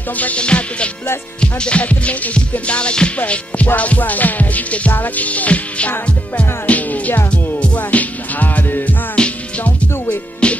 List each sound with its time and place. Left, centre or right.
0.2 s music: left
3.2 s music: left
9.2 s music: centre